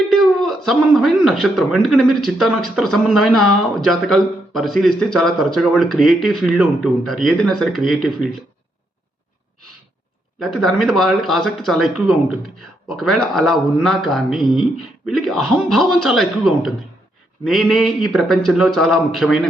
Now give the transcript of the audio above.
Creative సంబంధమైన నక్షత్రం. ఎందుకంటే మీరు చిత్తా నక్షత్ర సంబంధమైన జాతకాలు పరిశీలిస్తే చాలా తరచుగా వాళ్ళు క్రియేటివ్ ఫీల్డ్లో ఉంటూ ఉంటారు. ఏదైనా సరే క్రియేటివ్ ఫీల్డ్, లేకపోతే దాని మీద వాళ్ళకి ఆసక్తి చాలా ఎక్కువగా ఉంటుంది. ఒకవేళ అలా ఉన్నా కానీ వీళ్ళకి అహంభావం చాలా ఎక్కువగా ఉంటుంది. నేనే ఈ ప్రపంచంలో చాలా ముఖ్యమైన